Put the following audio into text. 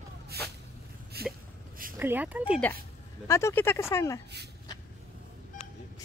Kelihatan tidak? Atau kita ke sana?